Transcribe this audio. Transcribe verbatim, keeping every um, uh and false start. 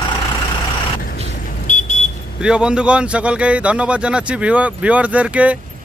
প্রিয় বন্ধুগণ, সকলকেই ধন্যবাদ জানাচ্ছি ভিউয়ার্সদেরকে।